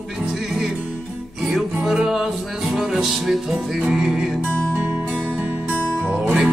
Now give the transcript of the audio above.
Biti i u prazne zore svitati. Koliko